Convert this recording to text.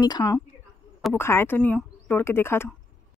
नहीं खाओ, कभू खाए तो नहीं हो, तोड़ के देखत हों।